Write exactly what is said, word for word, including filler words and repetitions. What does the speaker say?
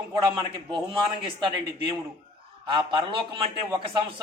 కూడా మనకి బహుమానంగా ఇస్తాడండి దేవుడు. ఆ పరలోకం అంటే ఒక సంవత్సరం.